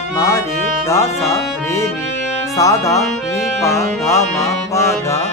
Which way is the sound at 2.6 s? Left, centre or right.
Centre.